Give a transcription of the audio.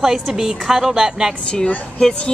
Place to be cuddled up next to his